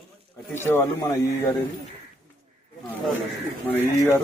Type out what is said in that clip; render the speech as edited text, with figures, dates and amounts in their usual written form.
కట్టించే వాళ్ళు మన ఈ గారు.